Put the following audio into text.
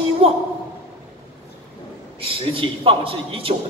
望。拾起放置已久的。